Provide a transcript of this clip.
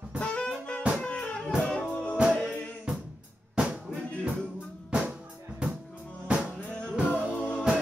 Come on and roll away with you. Come on and roll away.